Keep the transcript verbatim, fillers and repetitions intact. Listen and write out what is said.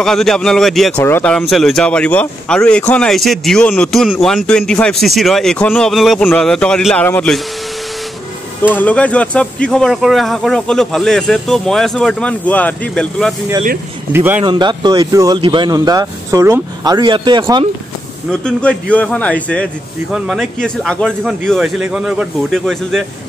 টকা যদি আপোনালোকে দিয়ে, ঘৰত আৰামছে লৈ যাব পাৰিব। আৰু এইখন আহিছে ডিঅ' নতুন one twenty five C চিৰ হয়। এইখনো আপোনালোকে পোন্ধৰ হাজাৰ টকা দিলে আৰামত লৈ যাব। তো হেল্ল' গাইজ, হোৱাটছআপ, কি খবৰ সকলোৰে? আশা কৰোঁ সকলো ভালেই আছে। তো মই আছোঁ বৰ্তমান গুৱাহাটী বেলতলা তিনিআলিৰ ডিভাইন হোণ্ডাত। তো এইটো হ'ল divine Honda showroom আৰু ইয়াতে এখন নতুনকৈ ডিঅ' এখন আহিছে, যিখন মানে কি আছিল, আগৰ যিখন ডিঅ' আহিছিল সেইখনৰ ওপৰত বহুতে কৈছিল যে।